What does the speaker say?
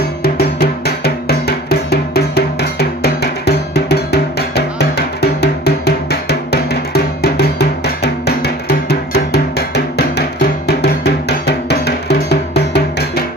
(no speech)